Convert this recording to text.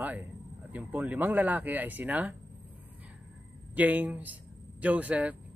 At yung pong limang lalaki ay sina James, Joseph,